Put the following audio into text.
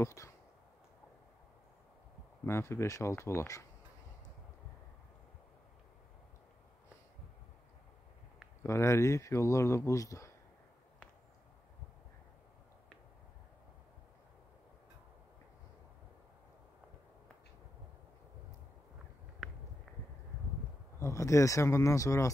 Yoxdur. -5-6 olar. Qar əriyib, yollar da buzdur. Hava deyəsən bundan sonra.